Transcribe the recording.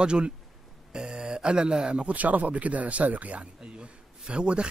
رجل أنا ما كنتش أعرفه قبل كده سابق يعني. أيوه. فهو دخل.